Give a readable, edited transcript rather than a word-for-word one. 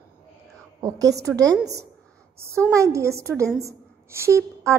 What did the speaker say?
Okay students, so my dear students, sheep are